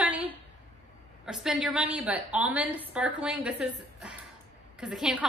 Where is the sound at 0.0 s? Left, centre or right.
Centre.